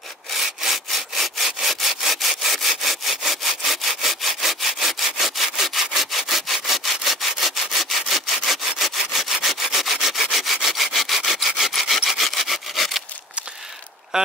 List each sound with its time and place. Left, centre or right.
0.3 s sawing: centre
9.3 s rub: centre
11.5 s wood: centre
12.0 s sawing: centre
14.1 s a sound: centre